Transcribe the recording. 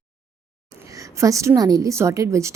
First ನಾನಿಲ್ಲಿ ಸಾಟೆಡ್.